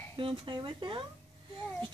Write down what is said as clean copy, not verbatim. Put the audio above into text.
You want to play with him? Yeah.